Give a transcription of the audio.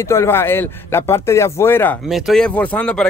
La parte de afuera. Me estoy esforzando para